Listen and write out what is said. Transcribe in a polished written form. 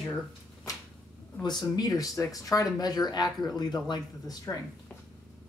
With some meter sticks, try to measure accurately the length of the string.